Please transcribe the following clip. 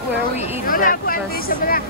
Where we eat breakfast.